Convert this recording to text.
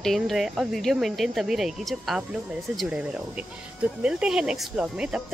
Maintain रहे और video maintain तभी रहेगी जब आप लोग मेरे से जुड़े हुए रहोगे। तो मिलते हैं नेक्स्ट ब्लॉग में, तब तक।